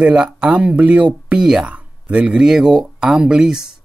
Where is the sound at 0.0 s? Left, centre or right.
Centre.